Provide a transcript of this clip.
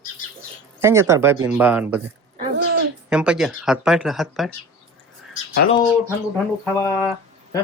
ક્યાં ગયા તાર ભાભી ને બા ને બધા? એમ પછી હાથ પાડ, હાથ પાડ. હાલો, ઠંડુ ઠંડુ ખાવા.